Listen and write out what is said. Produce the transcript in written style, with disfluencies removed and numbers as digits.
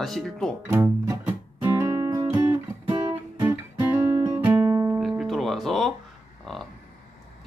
다시 1도, 1도로 가서.